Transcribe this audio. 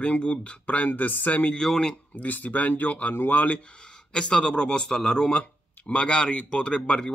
Greenwood prende 6 milioni di stipendio annuali, è stato proposto alla Roma, magari potrebbe arrivare.